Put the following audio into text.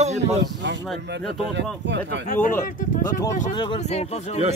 Mine, Tońırtqan qayta kúyew bala. Mına Tońırtqan, Tońırtqan.